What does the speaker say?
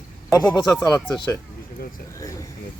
অপপ্রচার চালাচ্ছে সে।